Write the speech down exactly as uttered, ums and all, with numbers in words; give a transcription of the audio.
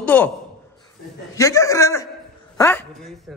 दो ये क्या कर रहा है? हैं?